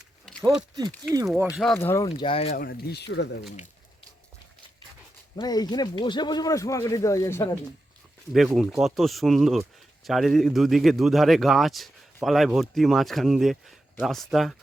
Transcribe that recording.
সত্যি কি অসাধারণ জায়গা, মানে দৃশ্যটা দেখো, মানে মানে এইখানে বসে বসে মানে সময় কাটিয়ে দেওয়া যায় সারাদিন। দেখুন কত সুন্দর, চারিদিকে দুদিকে দুধারে গাছ পালায় ভর্তি, মাঝখান দিয়ে রাস্তা।